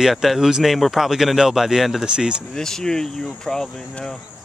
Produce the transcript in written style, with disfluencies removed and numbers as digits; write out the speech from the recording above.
Yet that whose name we're probably going to know by the end of the season. This year you will probably know.